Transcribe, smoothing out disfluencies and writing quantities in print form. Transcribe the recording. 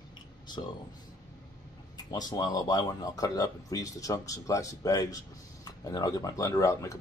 So once in a while I'll buy one and I'll cut it up and freeze the chunks in plastic bags, and then I'll get my blender out and make a